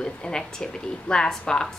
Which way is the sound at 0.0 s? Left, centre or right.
Centre.